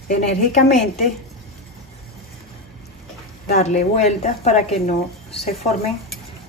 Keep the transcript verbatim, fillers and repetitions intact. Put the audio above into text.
Enérgicamente darle vueltas para que no se formen.